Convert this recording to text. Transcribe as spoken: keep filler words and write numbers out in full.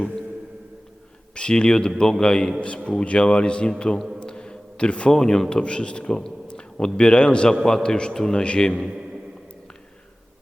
Przyjęli od Boga i współdziałali z Nim, to trwonią to wszystko, odbierają zapłatę już tu na ziemi.